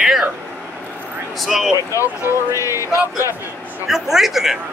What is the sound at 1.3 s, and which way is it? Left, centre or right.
Speech, centre.